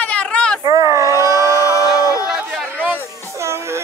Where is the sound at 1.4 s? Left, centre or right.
Left.